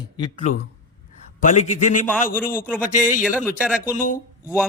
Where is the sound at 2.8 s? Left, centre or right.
Left.